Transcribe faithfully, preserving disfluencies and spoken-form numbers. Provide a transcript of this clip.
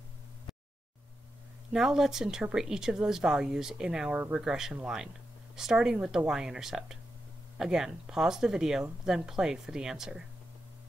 Now let's interpret each of those values in our regression line, starting with the y-intercept. Again, pause the video, then play for the answer.